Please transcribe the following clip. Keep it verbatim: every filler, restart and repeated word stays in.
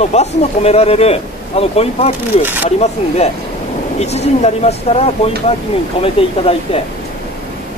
バスも止められるあのコインパーキングありますんで、いちじになりましたらコインパーキングに止めていただいて。